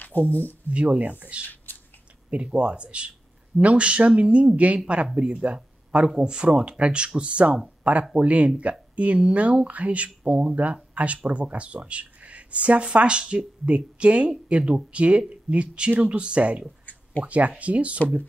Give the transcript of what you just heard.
como violentas, perigosas. Não chame ninguém para a briga, para o confronto, para a discussão, para a polêmica e não responda às provocações. Se afaste de quem e do que lhe tiram do sério, porque aqui, sob